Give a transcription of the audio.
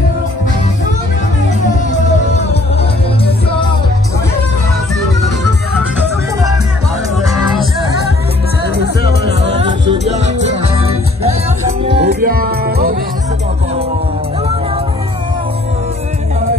Obiara.